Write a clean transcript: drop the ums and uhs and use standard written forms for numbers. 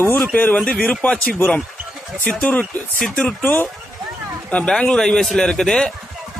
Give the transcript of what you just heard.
ஊர் பேர் வந்து விருப்பாச்சிபுரம். சித்தூர் டு பெங்களூர் ஹைவேஸில் இருக்குது.